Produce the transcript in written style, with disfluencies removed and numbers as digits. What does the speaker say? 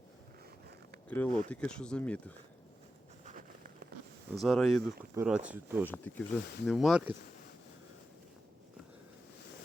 Крило, тільки що замітив. Зараз їду в кооперацію теж, тільки вже не в маркет.